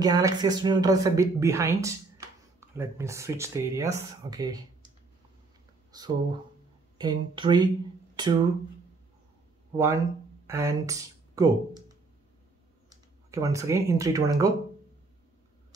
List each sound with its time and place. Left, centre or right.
0.0 s speech: centre
5.9 s speech: centre
10.4 s speech: centre
12.9 s speech: centre